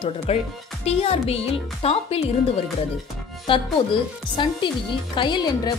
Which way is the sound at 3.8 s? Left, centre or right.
Centre.